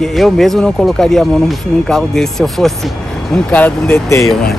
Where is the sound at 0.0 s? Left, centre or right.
Centre.